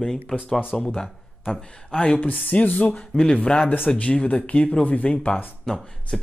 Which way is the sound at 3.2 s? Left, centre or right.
Left.